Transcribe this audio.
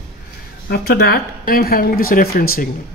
After that, I am having this reference signal.